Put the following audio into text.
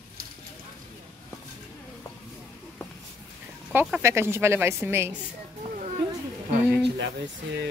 Qual café que a gente vai levar esse mês? A gente leva esse.